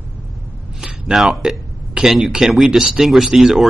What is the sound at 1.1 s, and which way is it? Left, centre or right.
Speech, centre.